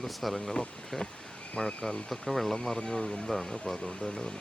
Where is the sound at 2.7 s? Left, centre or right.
Centre.